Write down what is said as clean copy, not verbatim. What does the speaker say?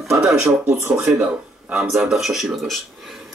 პატარა შავ ყუთს ხო ხედავ ამ ზარდახშაში რო დევს.